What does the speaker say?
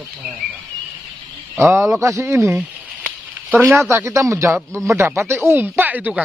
Lokasi ini ternyata kita mendapati umpak itu, Kang.